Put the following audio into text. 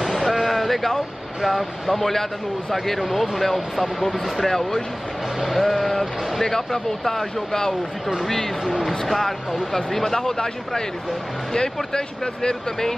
É legal pra dar uma olhada no zagueiro novo, né? O Gustavo Gomes estreia hoje. É legal pra voltar a jogar o Vitor Luiz, o Scarpa, o Lucas Lima, dar rodagem pra eles, né? E é importante o brasileiro também.